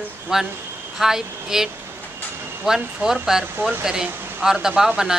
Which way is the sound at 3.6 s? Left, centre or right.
Right.